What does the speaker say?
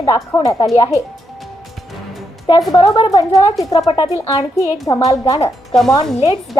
दाखवण्यात आली आहे. त्याचबरोबर बंजारा चित्रपटातील आणखी एक धमाल गाणं come on let's.